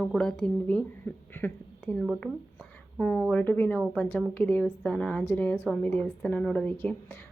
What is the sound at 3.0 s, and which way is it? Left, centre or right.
A woman's voice, centre.